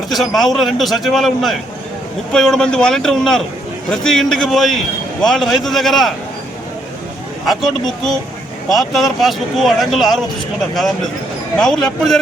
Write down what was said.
మా ఊర్లో 2 సచివాలయం ఉన్నాయి, 37 మంది వాలంటీర్ ఉన్నారు. ప్రతి ఇంటికి పోయి వాళ్ళ రైతు దగ్గర అకౌంట్ బుక్, పాత ఆధార్ పాస్బుక్, అడంగులు ఆర్ఓ తీసుకుంటారు. కాదని లేదు. మా ఊర్లో ఎప్పుడు.